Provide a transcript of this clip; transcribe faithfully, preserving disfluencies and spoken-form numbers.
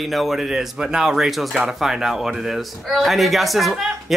Know what it is, but now Rachel's got to find out what it is. Early Any guesses? Present?